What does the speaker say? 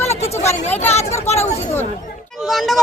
কিছু করেনি, এটা আজকের করা উচিত ওর। গন্ডগোল।